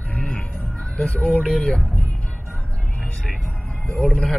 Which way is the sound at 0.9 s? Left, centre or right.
Centre.